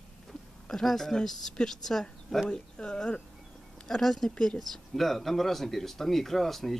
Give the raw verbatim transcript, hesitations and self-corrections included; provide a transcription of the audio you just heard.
Разные Такая. Перца. А? Ой, э, разный перец. Да, там разный перец. Там и красный, и